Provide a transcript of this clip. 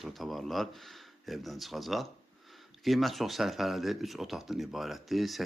Tovarlar evdən çıxacaq. Qiymət çox sərfəlidir, 3 otaqdan ibarətdir.